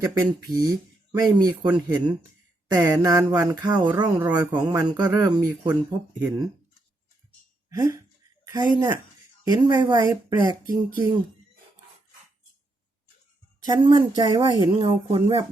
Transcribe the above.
จะเป็นผีไม่มีคนเห็น แต่นานวันเข้าร่องรอยของมันก็เริ่มมีคนพบเห็น ฮะ ใครน่ะ เห็นไวๆแปลกจริงๆ ฉันมั่นใจว่าเห็นเงาคนแวบ